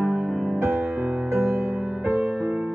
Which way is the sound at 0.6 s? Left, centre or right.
Right.